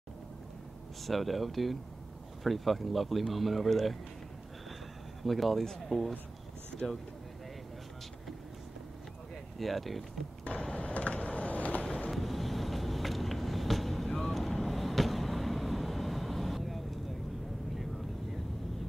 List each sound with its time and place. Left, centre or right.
1.0 s speech: centre
5.2 s speech: centre
9.6 s speech: centre
10.5 s a sound: left
12.1 s vehicle: centre
14.0 s boat: centre
14.7 s vehicle: centre